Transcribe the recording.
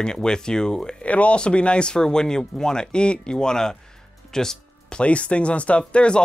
Bring it with you. It'll also be nice for when you want to eat, you want to just place things on stuff. There's a